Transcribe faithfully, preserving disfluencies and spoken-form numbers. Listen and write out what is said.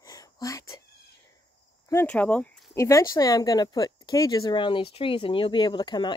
What? Come on, Trouble. Eventually I'm gonna put cages around these trees and you'll be able to come out.